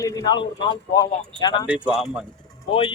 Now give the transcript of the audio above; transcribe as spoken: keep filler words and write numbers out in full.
இல்லைனாலும் ஒரு நாள் போவோம். ஏன்னா கண்டிப்பா, ஆமாங்க. போய்.